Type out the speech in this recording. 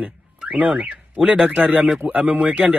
Unaona? Ule daktari amemwekea ndiye.